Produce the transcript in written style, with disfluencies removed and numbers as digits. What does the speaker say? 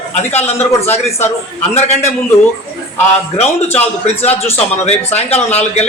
అధికారులందరూ కూడా సహకరిస్తారు. అందరికంటే ముందు ఆ గ్రౌండ్ చాలదు. ప్రతిసారి చూస్తాం మనం. రేపు సాయంకాలం 4 గంటలకి.